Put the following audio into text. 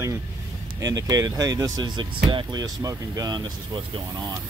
Indicated, hey, this is exactly a smoking gun. This is what's going on.